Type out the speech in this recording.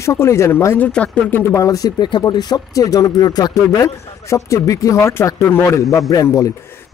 সকলেই জানেন মাহিন্দ্রা ট্রাক্টর কিন্তু বাংলাদেশের প্রেক্ষাপটে সবচেয়ে জনপ্রিয় ট্রাক্টর ব্র্যান্ড, সবচেয়ে বিক্রি হওয়া ট্রাক্টর মডেল বা ব্র্যান্ড বলেন।